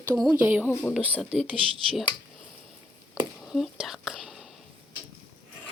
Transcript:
Тому я його буду садити ще. Так.